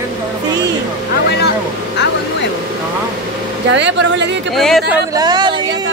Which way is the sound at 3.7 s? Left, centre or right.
Right.